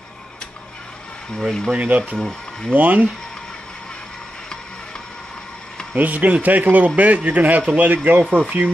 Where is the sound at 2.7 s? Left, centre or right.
Right.